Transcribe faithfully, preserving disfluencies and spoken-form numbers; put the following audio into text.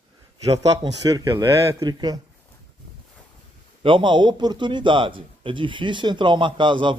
Já está com cerca elétrica. É uma oportunidade. É difícil entrar uma casa.